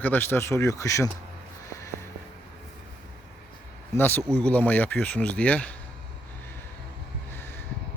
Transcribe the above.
Arkadaşlar soruyor kışın nasıl uygulama yapıyorsunuz diye.